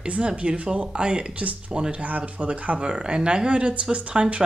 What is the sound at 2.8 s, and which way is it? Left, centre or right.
Speech, right.